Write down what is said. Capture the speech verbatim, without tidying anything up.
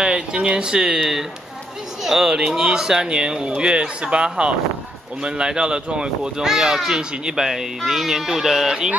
今天是二零一三年五月十八号，我们来到了壮围国中，要进行一百零一年度的英。